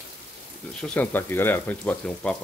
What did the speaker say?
Deixa eu sentar aqui, galera, pra gente bater um papo.